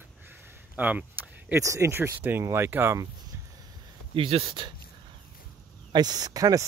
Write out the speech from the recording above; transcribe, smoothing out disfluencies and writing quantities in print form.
It's interesting, like, I kind of